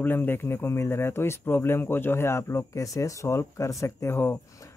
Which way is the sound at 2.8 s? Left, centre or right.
Left.